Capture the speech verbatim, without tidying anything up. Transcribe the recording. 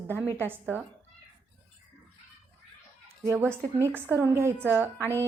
मीठ असतं. व्यवस्थित मिक्स करून घ्यायचं आणि.